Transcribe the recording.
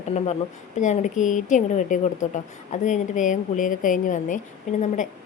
വെട്ടണം പറഞ്ഞു. അപ്പോൾ ഞാൻ അങ്ങോട്ട് കയറ്റി അങ്ങോട്ട് വെട്ടി കൊടുത്തു കേട്ടോ. അത് കഴിഞ്ഞിട്ട് വേഗം കുളിയൊക്കെ കഴിഞ്ഞ് വന്നേ. പിന്നെ നമ്മുടെ